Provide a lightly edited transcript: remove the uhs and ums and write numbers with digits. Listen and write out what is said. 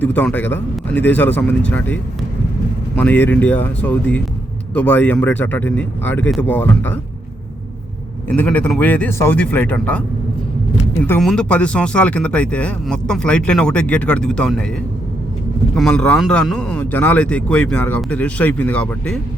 దిగుతూ ఉంటాయి కదా అన్ని దేశాలకు సంబంధించినటి, మన Air India, Saudi, Dubai, Emirates అట్టాటిని ఆడికైతే పోవాలంట. ఎందుకంటే ఇతను పోయేది సౌదీ ఫ్లైట్ అంట. ఇంతకుముందు 10 సంవత్సరాల కిందట అయితే మొత్తం ఫ్లైట్లన్నీ ఒకటే గేట్ కాడ దిగుతూ ఉన్నాయి. ఇంకా మళ్ళీ రాను రాను జనాలు అయితే ఎక్కువ అయిపోయినారు కాబట్టి, రష్ అయిపోయింది కాబట్టి.